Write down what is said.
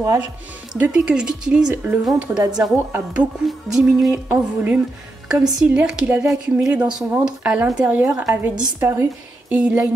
Depuis que je l'utilise, le ventre d'Azzaro a beaucoup diminué en volume, comme si l'air qu'il avait accumulé dans son ventre à l'intérieur avait disparu et il a une